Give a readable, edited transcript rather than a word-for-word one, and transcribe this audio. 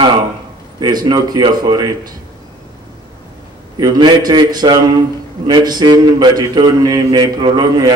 Now, there is no cure for it. You may take some medicine, but it only may prolong your